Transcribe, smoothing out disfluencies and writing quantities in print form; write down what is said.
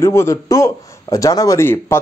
20 to January.